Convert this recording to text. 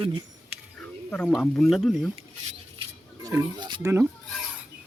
Dun eh. Parang maambon na dun eh. Oh. Dun oh.